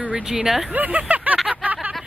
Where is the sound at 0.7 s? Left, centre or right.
Right.